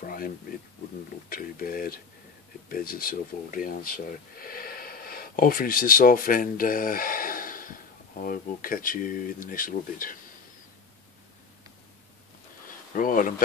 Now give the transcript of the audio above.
Frame, it wouldn't look too bad. It beds itself all down. So I'll finish this off and I will catch you in the next little bit. Right, I'm back.